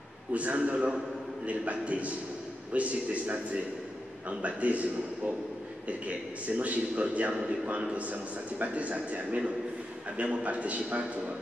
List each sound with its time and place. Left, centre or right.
0.3 s a man's voice: right